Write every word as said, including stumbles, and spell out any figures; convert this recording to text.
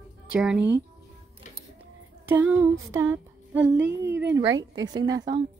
Journey. Don't stop believing, right? They sing that song?